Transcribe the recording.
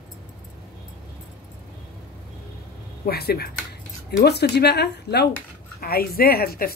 وهسيبها. الوصفة دي بقى لو عايزاها.